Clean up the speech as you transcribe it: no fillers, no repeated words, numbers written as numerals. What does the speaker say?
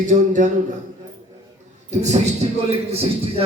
সৃজন জানো না। তুমি সৃষ্টি করলে কিন্তু সৃষ্টি।